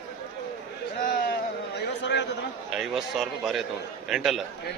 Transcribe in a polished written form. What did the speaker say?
50,000 ಹೇಳ್ತದಣ್ಣ. 50,000 ರೂಪಾಯಿ. ಭಾರಿ ಐತೆ ನೋಡಿ. ಎಂಟಲ್ಲ?